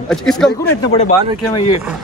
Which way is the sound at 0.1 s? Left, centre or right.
Centre.